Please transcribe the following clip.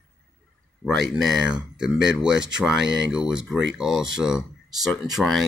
Right now, the Midwest Triangle is great also. Certain triangles.